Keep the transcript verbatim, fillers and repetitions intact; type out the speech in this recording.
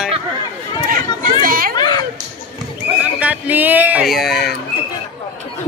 Ma'am Kathleen! Ayan.